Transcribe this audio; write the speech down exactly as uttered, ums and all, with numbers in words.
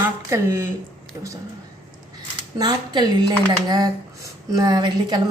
நாட்கள் எப்படி சொல்றது? நாட்கள் இல்லை இல்லைங்க. நான் வெள்ளிக்கிழமை.